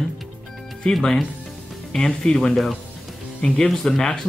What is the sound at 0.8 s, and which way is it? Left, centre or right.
Speech, left.